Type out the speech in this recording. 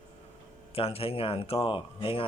การใช้งานก็ง่ายๆ